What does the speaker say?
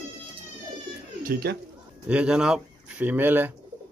ठीक है। ये जनाब फीमेल है।